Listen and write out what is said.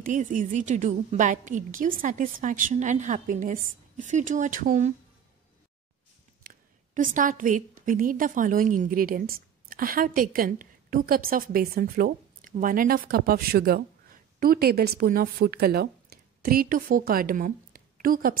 It is easy to do, but it gives satisfaction and happiness if you do at home. To start with, we need the following ingredients. I have taken 2 cups of besan flour, 1.5 cup of sugar, 2 tablespoons of food color, 3 to 4 cardamom, 2 cups